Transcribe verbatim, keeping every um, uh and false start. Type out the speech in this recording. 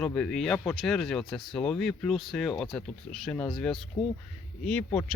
Робив. І я по черзі, оце силові плюси, оце тут шина зв'язку, і по